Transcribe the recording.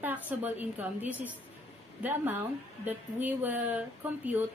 Taxable income, this is the amount that we will compute.